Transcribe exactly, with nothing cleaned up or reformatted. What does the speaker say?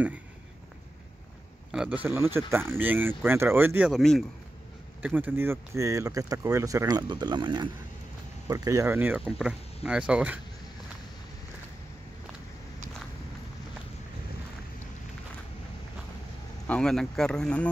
A las doce de la noche también encuentra. Hoy es día domingo. Tengo entendido que lo que es Taco Bell lo cierran a las dos de la mañana, porque ya ha venido a comprar a esa hora. Aún andan carros en la noche.